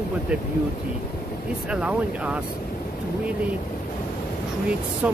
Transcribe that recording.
With the beauty is allowing us to really create so